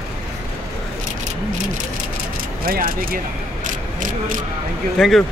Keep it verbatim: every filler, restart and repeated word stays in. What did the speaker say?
भाई यहाँ देखिए ना। Thank you. Thank you.